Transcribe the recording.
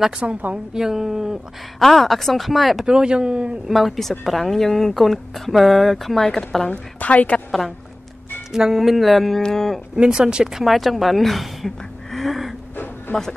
Accent ផងយើង accent ខ្មែរពីព្រោះយើងមកពីស្រុកបារាំងយើងកូនខ្មែរកាត់បារាំងថៃកាត់បារាំងនិងមានសញ្ជាតិខ្មែរចឹងបានមកស្រុក។